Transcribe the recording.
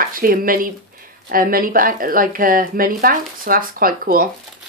Actually a money bank, like a money bank, so that's quite cool.